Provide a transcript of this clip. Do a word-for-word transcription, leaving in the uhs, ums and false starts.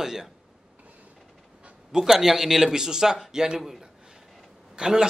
saja. Bukan yang ini lebih susah, yang ini. Kalaulah